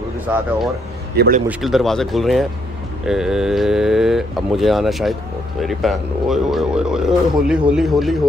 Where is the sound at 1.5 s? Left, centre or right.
Centre.